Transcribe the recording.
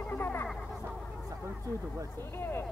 日本最大个一只。